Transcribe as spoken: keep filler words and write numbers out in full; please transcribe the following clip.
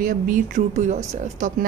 या be true to yourself. तो अपने।